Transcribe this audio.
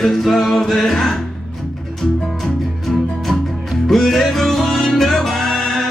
Thought that I would ever wonder why.